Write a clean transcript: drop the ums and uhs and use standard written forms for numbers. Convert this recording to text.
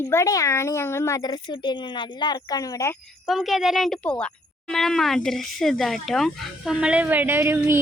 ഇവിടെയാണ് ഞങ്ങൾ മദ്രസ വിട്ടിരുന്നത്. നല്ല ഇറക്കാണ് ഇവിടെ. അപ്പോൾ നമുക്ക് ഏതായാലും അങ്ങോട്ട് പോവാം. നമ്മളെ മദ്രസ ഇതാട്ടോ. അപ്പോൾ നമ്മളിവിടെ ഒരു.